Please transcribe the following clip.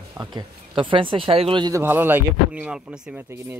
ওকে, তো ফ্রেন্ডস, এই শাড়িগুলো যদি ভালো লাগে পূর্ণিমা আলপনা সিনেমা থেকে নিয়ে।